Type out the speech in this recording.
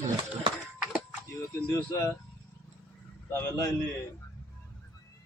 ಇವತ್ತಿನ ದಿವಸ ತಾವೆಲ್ಲ ಇಲ್ಲಿ.